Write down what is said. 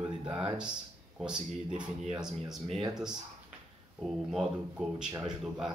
Prioridades, consegui definir as minhas metas. O módulo coach ajudou.